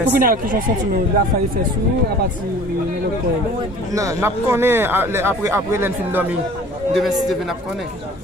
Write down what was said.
Pou kounya, ki jan w santi nou la fè efè sou ou apati nan lòt kò? Nan, n ap konnen apre lè n fin dòmi. Demen si Dye vle n ap konnen.